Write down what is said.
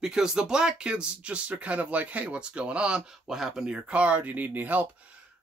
Because the black kids just are kind of like, hey, what's going on? What happened to your car? Do you need any help?